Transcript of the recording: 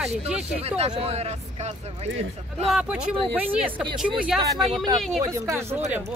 Дети тоже. Такое рассказываете? Ну а почему бы и нет? Почему я свои мнения высказываю?